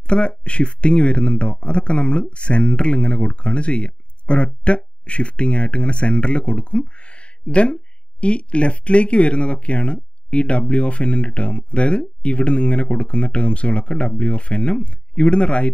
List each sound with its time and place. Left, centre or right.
0.0 s speech: left